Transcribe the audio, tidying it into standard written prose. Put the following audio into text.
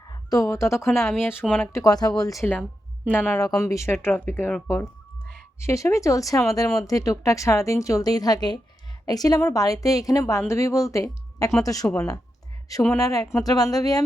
তো ততক্ষণে আমি আর সুমন একটু কথা বলছিলাম নানা রকম বিষয় টপিকের ওপর। সেসবই চলছে আমাদের মধ্যে, টুকটাক সারাদিন চলতেই থাকে। অ্যাকচুয়ালি আমার বাড়িতে এখানে বান্ধবী বলতে একমাত্র সুমনা, সুমনার একমাত্র বান্ধবী আমি।